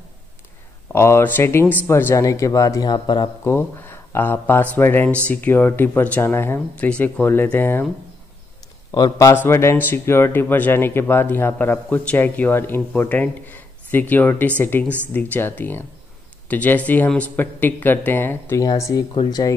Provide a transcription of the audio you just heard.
और सेटिंग्स पर जाने के बाद यहाँ पर आपको password and security पर जाना है, तो इसे खोल लेते हैं हम। और password and security पर जाने के बाद यहाँ पर आपको check your important security settings दिख जाती हैं। तो जैसे ही हम इस पर टिक करते हैं तो यहाँ से ये खुल जाएगी।